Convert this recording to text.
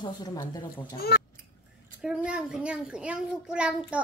버섯으로 만들어 보자. 그러면 그냥 수프랑 또.